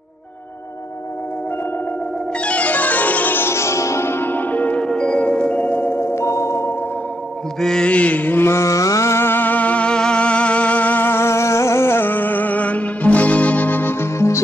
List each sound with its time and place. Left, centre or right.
2.4 s music: centre; by 6.7 s left
7.6 s mantra: centre; by 14.4 s left